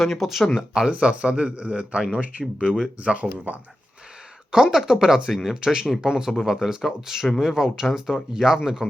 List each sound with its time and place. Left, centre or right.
0.0 s speech: centre
0.5 s speech: centre
0.9 s speech: right
3.0 s speech: right
4.5 s speech: centre
5.5 s speech: centre
5.8 s speech: centre